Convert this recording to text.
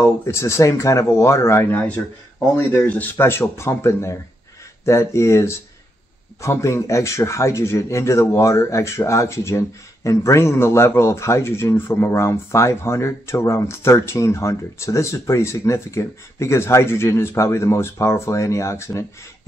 It's the same kind of a water ionizer, only there's a special pump in there that is pumping extra hydrogen into the water, extra oxygen, and bringing the level of hydrogen from around 500 to around 1300. So this is pretty significant because hydrogen is probably the most powerful antioxidant.